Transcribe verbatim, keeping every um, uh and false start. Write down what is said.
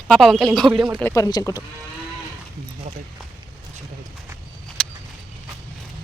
ಪಾಪ ಅಂಕಲ್ ಹೆಂಗೋ ವಿಡಿಯೋ ಮಾಡ್ಕೊಳಕ್ಕೆ ಪರ್ಮಿಷನ್ ಕೊಟ್ಟರು.